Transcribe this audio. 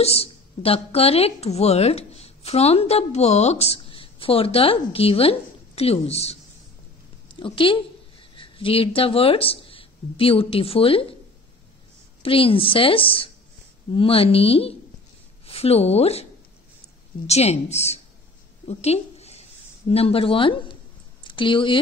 The correct word from the box for the given clues. Okay, read the words: beautiful, princess, money, floor, gems. Okay, number 1 clue.